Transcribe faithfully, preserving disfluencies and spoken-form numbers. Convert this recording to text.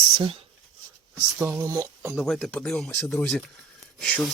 Все ставимо. Давайте подивимося, друзі, що.